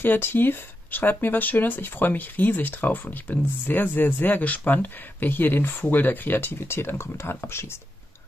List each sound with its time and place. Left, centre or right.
0.0 s speech: left